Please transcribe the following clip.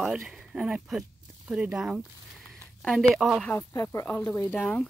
And I put it down, and they all have pepper all the way down.